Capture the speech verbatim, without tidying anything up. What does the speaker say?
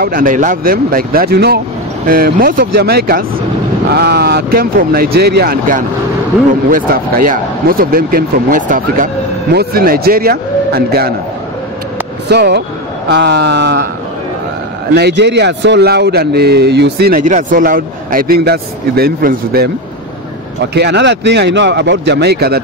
And I love them like that. You know, uh, most of Jamaicans uh, came from Nigeria and Ghana, from West Africa. Yeah, most of them came from West Africa, mostly Nigeria and Ghana. So, uh, Nigeria is so loud, and uh, you see Nigeria is so loud. I think that's the influence to them. Okay, another thing I know about Jamaica that.